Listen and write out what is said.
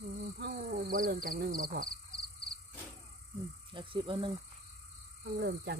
เฮาบ่เริ่มจากหนึ่งบ่พอ หลัก 10 เอาหนึ่ง ต้องเริ่มจาก